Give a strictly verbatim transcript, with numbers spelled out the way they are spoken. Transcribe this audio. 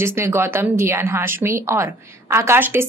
जिसने गौतम, गियान हाशमी और आकाश के।